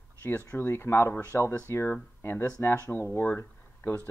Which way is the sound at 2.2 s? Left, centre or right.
Left.